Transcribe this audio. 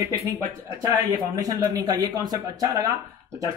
Technique अच्छा है, ये फाउंडेशन लर्निंग का ये कॉन्सेप्ट अच्छा लगा तो।